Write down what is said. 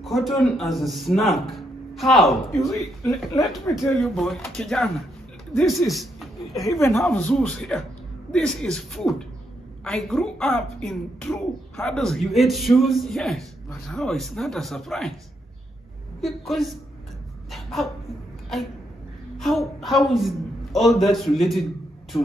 Cotton as a snack? How? You see, let me tell you, boy, Kijana, this is, I even have zoos here. This is food. I grew up in true hardest. You ate shoes? Yes, but how is that a surprise? Because how is all that related to